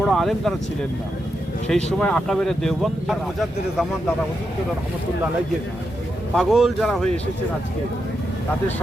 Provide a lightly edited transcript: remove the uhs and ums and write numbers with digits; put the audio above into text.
বড় আলেম তারা ছিলেন না। সেই সময় আকাবেরে দেওবন্দ মুজাদ্দিদ জামান দাদা হুজুর রহমতুল্লাহ আলাইহির পাগল যারা হয়ে এসেছেন আজকে, তাদের।